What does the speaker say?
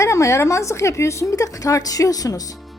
Ama yaramazlık yapıyorsun, bir de tartışıyorsunuz.